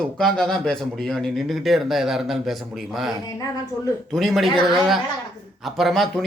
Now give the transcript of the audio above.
உட்காந்தா தான் பேச முடியும். நீ நின்றுக்கிட்டே இருந்தால் எதாக இருந்தாலும் பேச முடியுமா? என்ன தான் சொல்லு. துணி மடிக்கிறதா வேலை கிடக்குது. அப்புறமா துணி.